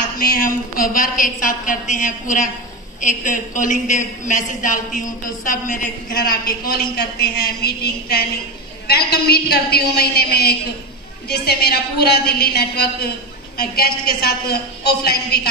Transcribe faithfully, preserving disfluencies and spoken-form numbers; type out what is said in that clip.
में हम वर्क एक साथ करते हैं। पूरा एक कॉलिंग डे मैसेज डालती हूँ तो सब मेरे घर आके कॉलिंग करते हैं, meeting, training, welcome meet करती हूँ महीने में एक, जिससे मेरा पूरा दिल्ली नेटवर्क गेस्ट के साथ ऑफलाइन भी।